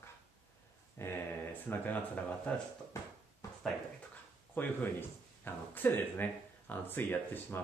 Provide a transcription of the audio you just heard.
背中が辛かったらちょっと叩いたりとか、こういうふうに癖でですね、ついやってしまう。